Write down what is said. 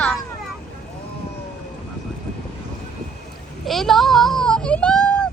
Ela, Ela.